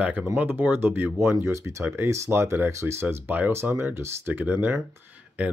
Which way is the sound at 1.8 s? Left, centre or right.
Right.